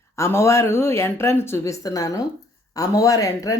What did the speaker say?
అమ్మవారు ఎంట్రన్స్ చూపిస్తున్నాను. అమ్మవారు ఎంట్రన్స్.